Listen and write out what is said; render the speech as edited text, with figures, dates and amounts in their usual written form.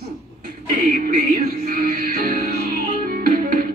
E, please.